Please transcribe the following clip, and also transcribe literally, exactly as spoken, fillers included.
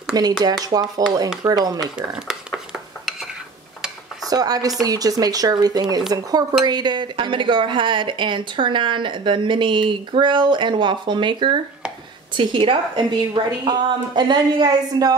Mini Dash Waffle and Griddle Maker. So obviously you just make sure everything is incorporated. I'm gonna go ahead and turn on the mini grill and waffle maker to heat up and be ready. Um, and then you guys know